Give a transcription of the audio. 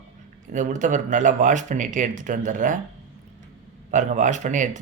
இந்த உளுத்தம்பருப்பு நல்லா வாஷ் பண்ணிவிட்டு எடுத்துகிட்டு வந்துடுறேன். பாருங்கள், வாஷ் பண்ணி எடுத்து.